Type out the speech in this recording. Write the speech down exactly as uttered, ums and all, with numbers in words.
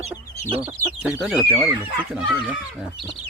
뭐 저렇게 던져도 병아리 뭐 죽진 않거든요. 예.